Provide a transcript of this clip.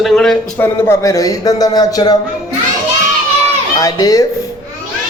നിങ്ങൾ ഉസ്താദൊന്ന് പറഞ്ഞുതരുമോ? ഇതെന്താണ് അക്ഷരം? അലിഫ്.